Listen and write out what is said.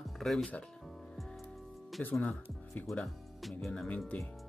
Revisarla. Es una figura medianamente